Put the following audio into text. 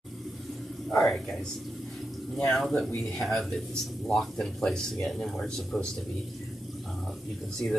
Alright guys, now that we have it locked in place again and where it's supposed to be, you can see that.